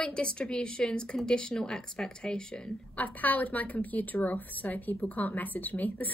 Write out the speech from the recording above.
Joint distributions, conditional expectation. I've powered my computer off so people can't message me. This